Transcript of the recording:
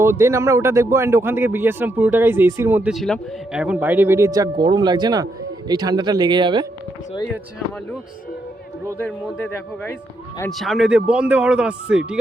তো দেন আমরা ওটা দেখবো। অ্যান্ড ওখান থেকে বেরিয়ে আসলাম, পুরোটা গাইজ এসির মধ্যে ছিলাম। এখন বাইরে বেরিয়ে যা গরম লাগছে না, এই ঠান্ডাটা লেগে যাবে। তো এই হচ্ছে আমার লুকস রোদের মধ্যে দেখো গাইজ। অ্যান্ড সামনে দিয়ে বন্দে ভারত আসছে, ঠিক।